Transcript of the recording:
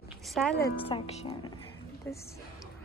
Salad section. This.